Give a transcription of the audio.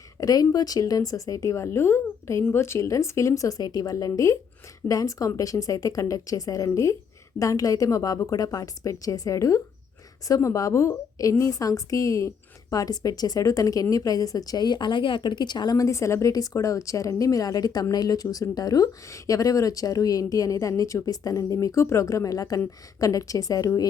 Rainbow children's society వాళ్ళు, rainbow children's film society వాళ్ళండి, dance competitions అయితే కండక్ట్ చేశారండి. దాంట్లో అయితే మా బాబు కూడా పార్టిసిపేట్ చేశాడు. సో మా బాబు ఎన్ని సాంగ్స్కి పార్టిసిపేట్ చేశాడు, తనకి ఎన్ని ప్రైజెస్ వచ్చాయి, అలాగే అక్కడికి చాలామంది సెలబ్రిటీస్ కూడా వచ్చారండి. మీరు ఆల్రెడీ తమ్నైల్లో చూసుంటారు, ఎవరెవరు వచ్చారు ఏంటి అనేది అన్నీ చూపిస్తానండి మీకు. ప్రోగ్రామ్ ఎలా కండక్ట్ చేశారు.